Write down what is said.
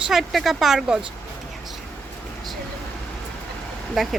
60 টাকা পার গজ। দেখেন।